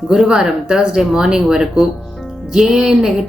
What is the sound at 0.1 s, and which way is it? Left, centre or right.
A woman's voice, centre.